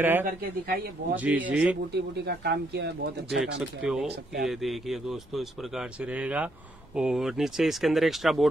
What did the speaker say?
करके दिखाइए, बहुत ही ऐसे बूटी बूटी का काम किया है, बहुत अच्छा काम किया देख सकते हो। है, देख सकते हैं। ये देखिए दोस्तों इस प्रकार से रहेगा और नीचे इसके अंदर एक्स्ट्रा बॉर्डर।